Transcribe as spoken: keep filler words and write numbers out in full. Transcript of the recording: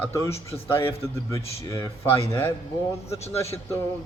A to już przestaje wtedy być e, fajne, bo zaczyna się to.